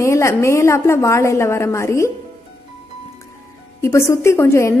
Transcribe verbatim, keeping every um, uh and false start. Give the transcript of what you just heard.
மேலே மேலாப்பில் வாழை இலை வர மாதிரி. இப்போ சுற்றி கொஞ்சம் எண்ணெய்.